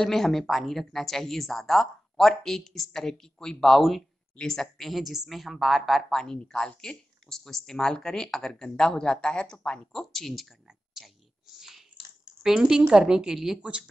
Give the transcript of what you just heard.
में हमें पानी रखना चाहिए ज़्यादा, और एक इस तरह की कोई बाउल ले सकते हैं जिसमें हम बार बार पानी निकाल के उसको इस्तेमाल करें। अगर गंदा हो जाता है तो पानी को चेंज करना चाहिए। पेंटिंग करने के लिए कुछ।